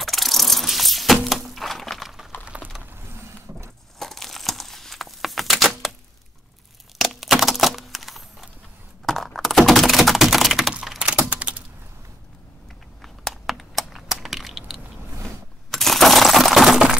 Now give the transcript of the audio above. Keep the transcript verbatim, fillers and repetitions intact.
(no speech)